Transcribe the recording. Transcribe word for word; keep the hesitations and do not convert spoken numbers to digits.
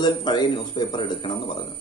പഴയ news paper എടുക്കണം എന്ന് പറഞ്ഞു.